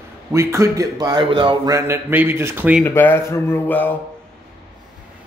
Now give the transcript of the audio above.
We could get by without renting it. Maybe just clean the bathroom real well.